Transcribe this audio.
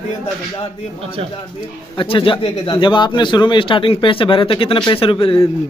दिए, 10,000 दिए, 5,000 दिए। अच्छा, जब आपने शुरू में स्टार्टिंग पैसे भरे तो कितने पैसे रुपए?